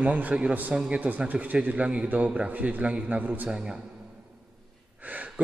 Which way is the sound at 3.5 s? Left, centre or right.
Centre.